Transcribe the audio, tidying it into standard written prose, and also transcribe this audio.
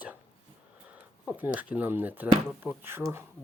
Ну, книжки нам не треба поки що.